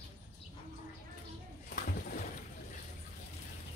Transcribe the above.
(no speech)